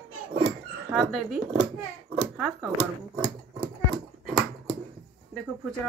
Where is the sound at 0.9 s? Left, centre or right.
Centre.